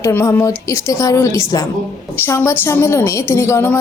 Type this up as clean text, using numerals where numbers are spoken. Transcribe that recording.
মোহাম্মদ ইফতেখারুল ইসলাম। সংবাদ সম্মেলনে তিনি।